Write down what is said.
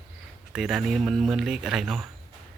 แต่ด้านนี้มันเหมือนเลขอะไรเนาะ